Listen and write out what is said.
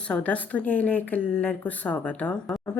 സൗദാസ് ദുനിയയിലേക്ക് എല്ലാവർക്കും സ്വാഗതം. അപ്പോൾ